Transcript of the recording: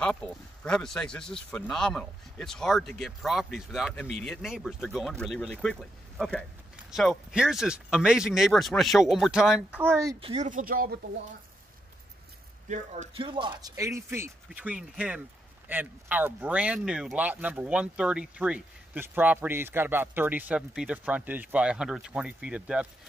Couple. For heaven's sakes, this is phenomenal. It's hard to get properties without immediate neighbors. They're going really, really quickly. Okay, so here's this amazing neighbor. I just want to show it one more time. Great, beautiful job with the lot. There are two lots, 80 feet between him and our brand new lot number 133. This property's got about 37 feet of frontage by 120 feet of depth.